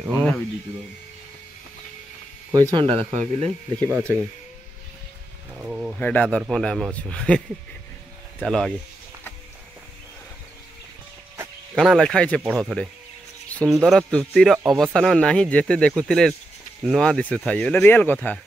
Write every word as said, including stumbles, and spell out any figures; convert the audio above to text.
କହିଛନ୍ଟା ଦେଖ ପିଲେ, ଦେଖିପାରୁଛ କି? ଆଉ ହେଟା ଦର୍ପଣରେ ଆମେ ଅଛୁ। ଚାଲ ଆଗେ। କାଣା ଲେଖା ହେଇଛେ ପଢ଼ ଥରେ। ସୁନ୍ଦର ତୃପ୍ତିର ଅବସାନ ନାହିଁ, ଯେତେ ଦେଖୁଥିଲେ ନୂଆ ଦିଶୁଥାଇ। ବୋଲେ ରିଏଲ୍ କଥା।